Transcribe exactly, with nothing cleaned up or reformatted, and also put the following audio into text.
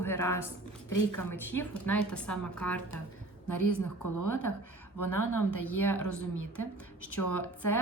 Раз трійка мечів, одна і та сама карта на різних колодах, вона нам дає розуміти, що це.